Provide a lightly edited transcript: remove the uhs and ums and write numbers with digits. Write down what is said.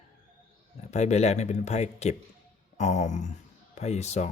ไพ่ใบแรกนี่เป็นไพ่เก็บออมไพ่ที่สอง